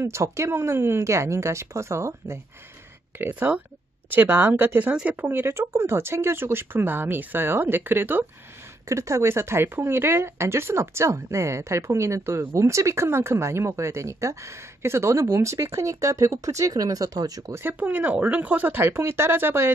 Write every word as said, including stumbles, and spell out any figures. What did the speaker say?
적게 먹는 게 아닌가 싶어서, 네. 그래서 제 마음 같아선 새퐁이를 조금 더 챙겨주고 싶은 마음이 있어요. 근데 그래도 그렇다고 해서 달퐁이를 안 줄 순 없죠. 네, 달퐁이는 또 몸집이 큰 만큼 많이 먹어야 되니까. 그래서 너는 몸집이 크니까 배고프지? 그러면서 더 주고, 새퐁이는 얼른 커서 달퐁이 따라잡아야